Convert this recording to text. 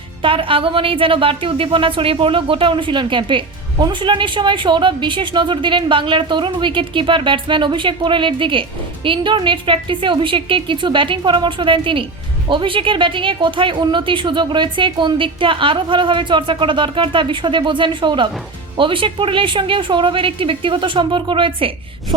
তার আগমনেই যেন বাড়তি উদ্দীপনা ছড়িয়ে পড়ল গোটা অনুশীলন ক্যাম্পে। অনুশীলনের সময় সৌরভ বিশেষ নজর দিলেন বাংলার তরুণ wicket keeper batsman অভিষেক পোড়েলের দিকে। ইনডোর নেট প্র্যাকটিসে অভিষেককে কিছু ব্যাটিং পরামর্শ দেন তিনি। অভিষেকের ব্যাটিংয়ে কোথায় উন্নতির সুযোগ রয়েছে, কোন দিকটা আরও ভালোভাবে চর্চা করা দরকার, তা বিশদে বোঝেন সৌরভ। অভিষেক পোড়েলের সঙ্গেও সৌরভের একটি ব্যক্তিগত সম্পর্ক রয়েছে।